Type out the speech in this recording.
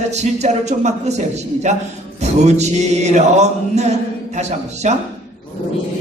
질자를 좀만 끄세요. 시작. 부질없는. 다시 한번 시작.